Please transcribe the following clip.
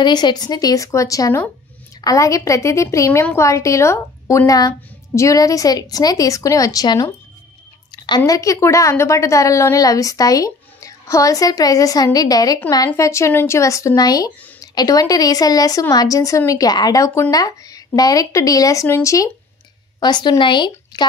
సెట్స్ని తీసుకువచ్చాను. అలాగే ప్రతిదీ ప్రీమియం క్వాలిటీలో ఉన్న జ్యువెలరీ సెట్స్నే తీసుకుని వచ్చాను. అందరికీ కూడా అందుబాటు ధరల్లోనే లభిస్తాయి. హోల్సేల్ ప్రైజెస్ అండి, డైరెక్ట్ మ్యానుఫ్యాక్చర్ నుంచి వస్తున్నాయి. ఎటువంటి రీసెల్లర్స్ మార్జిన్స్ మీకు యాడ్ అవ్వకుండా డైరెక్ట్ డీలర్స్ నుంచి వస్తున్నాయి.